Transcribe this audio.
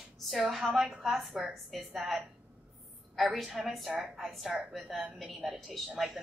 So how my class works is that every time I start, I start with a mini meditation, like the